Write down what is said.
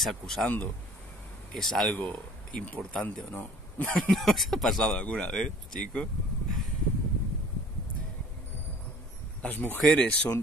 Acusando es algo importante o no. ¿No os ha pasado alguna vez, chicos? Las mujeres son